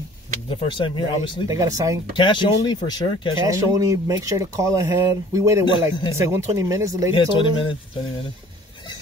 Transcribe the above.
The first time here, Right? Obviously. They got a sign. Cash only for sure. Cash only. Make sure to call ahead. We waited, what, like, según 20 minutes? The lady told Yeah, 20 us? Minutes. 20 minutes.